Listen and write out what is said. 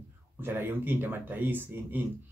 Udlala yonke into, amadayisi, ini ini.